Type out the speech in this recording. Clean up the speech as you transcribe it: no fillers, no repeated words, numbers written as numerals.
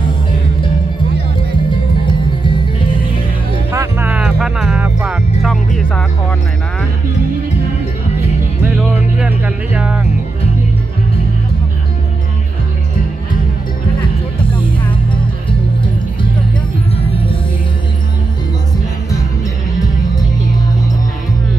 พระนาฝากช่องพี่สาครหน่อยนะ ไม่รู้เพื่อนกันหรือยัง